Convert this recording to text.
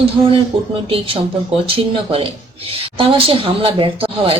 ধরনের কূটনৈতিক সম্পর্ক ছিন্ন করে। তাওয়াশে হামলা ব্যর্থ হওয়ায়।